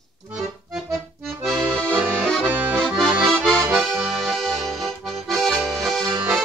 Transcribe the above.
(no speech)